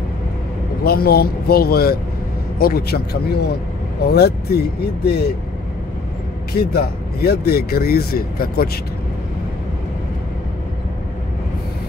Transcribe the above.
Uglavnom, Volvo je odličan kamion, leti, ide, kida, jede, grize, kako hoćete.